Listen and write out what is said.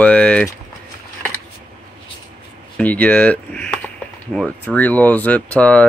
Way. And you get what, 3 little zip ties.